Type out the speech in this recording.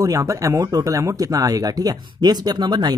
और यहाँ पर amount, total amount कितना आएगा, ठीक है। ये स्टेप नंबर 9।